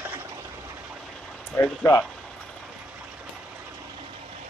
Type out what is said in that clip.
There's the truck.